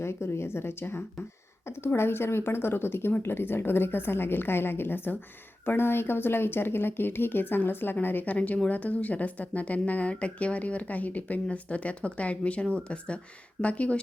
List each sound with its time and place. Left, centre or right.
0.0 s a woman's voice: left